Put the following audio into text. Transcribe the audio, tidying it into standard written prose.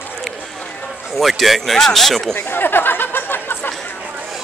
I like that, nice and simple.